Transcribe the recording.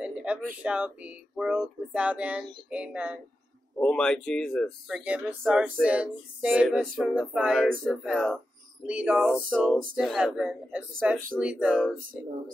And ever shall be, world without end. Amen. O my Jesus, forgive us our sins, save us from the fires of hell, lead all souls to heaven, especially those in